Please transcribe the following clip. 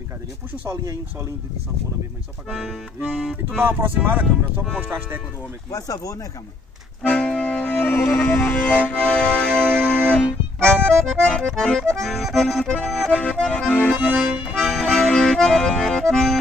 Brincadeirinha. Puxa um solinho aí, um solinho de sanfona mesmo aí, só pra galera ver. E tu dá uma aproximada, câmera, só pra mostrar as teclas do homem aqui. Faz favor, né, câmera?